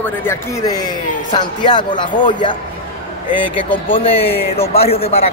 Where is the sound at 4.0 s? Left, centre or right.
Left.